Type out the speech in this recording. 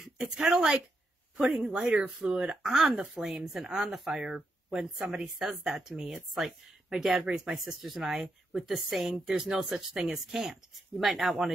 It's kind of like putting lighter fluid on the flames and on the fire when somebody says that to me. It's like my dad raised my sisters and I with the saying, there's no such thing as can't. You might not want to